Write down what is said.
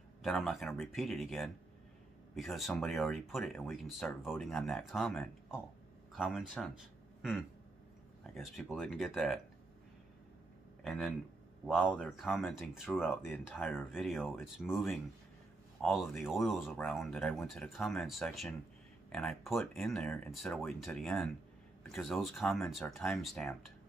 Then I'm not going to repeat it again because somebody already put it and we can start voting on that comment. Oh, common sense. I guess people didn't get that. And then while they're commenting throughout the entire video, it's moving all of the oils around that I went to the comment section and I put in there instead of waiting to the end, because those comments are time-stamped.